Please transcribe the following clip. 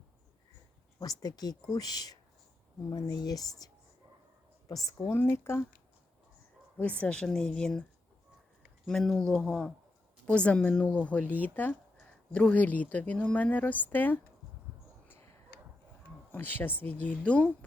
Ось такий кущ у мене є пасконника. Висаджений він позаминулого літа. Друге літо він у мене росте. Ось зараз відійду.